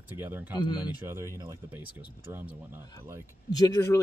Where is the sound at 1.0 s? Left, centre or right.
Centre.